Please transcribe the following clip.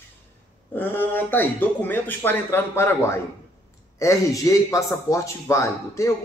Ah, tá aí. Documentos para entrar no Paraguai. RG e passaporte válido. Tem algum